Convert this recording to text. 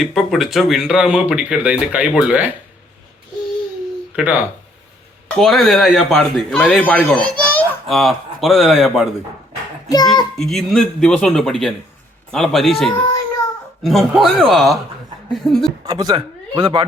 ഇപ്പൊ പിടിച്ചോ, വിന്റർ ആകുമ്പോ പിടിക്കരുത്, അതിന്റെ കൈ പൊള്ളുവേ കേട്ടോ. കൊറേ നേരമായി ഞാൻ പാടുന്നത്, വരെ പാടിക്കോളോ. ആ, കൊറേ നേരമായി ഞാൻ പാടുന്നത്. എനിക്ക് ഇന്ന് ദിവസമുണ്ട് പഠിക്കാൻ, നാളെ പരീക്ഷ ഉണ്ട്. നോനുവാ എന്ത്? അപ്പൊ സാർ പാട്ട്.